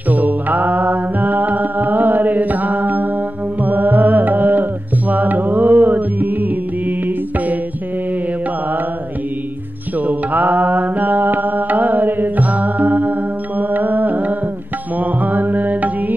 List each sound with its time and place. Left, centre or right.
0.1 s mantra: right
3.6 s music: right
9.9 s mantra: right
15.0 s music: right